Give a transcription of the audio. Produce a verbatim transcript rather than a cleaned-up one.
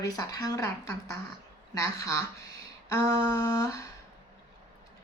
ริษัทห้างร้านต่างๆนะคะ เอ่อ